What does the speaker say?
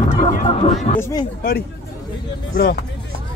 രശ്മി പാടി ഇവിടെ വാ.